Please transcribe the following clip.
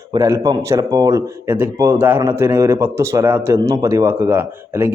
ഒരല്പം ചിലപ്പോൾ ഇപ്പോൾ ഉദാഹരണത്തിന് ഒരു 10 സ്വലാത്ത് എന്നും പതിവാക്കുക, അല്ലെങ്കിൽ.